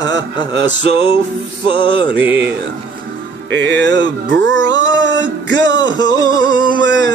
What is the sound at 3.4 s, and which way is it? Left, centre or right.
Mantra, right.